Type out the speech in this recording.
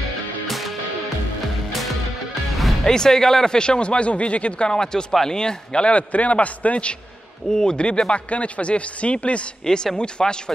É isso aí, galera. Fechamos mais um vídeo aqui do canal Matheus Palhinha. Galera, treina bastante. O drible é bacana de fazer, simples. Esse é muito fácil de fazer.